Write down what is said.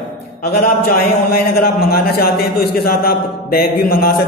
अगर आप चाहें ऑनलाइन अगर आप मंगाना चाहते हैं तो इसके साथ आप बैग भी मंगा सकते।